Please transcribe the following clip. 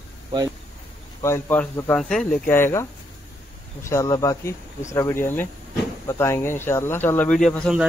Coil parts दुकान से लेके आएगा इंशाअल्लाह। बाकी दूसरा वीडियो में बताएंगे इंशाअल्लाह। इंशाअल्लाह वीडियो पसंद आए।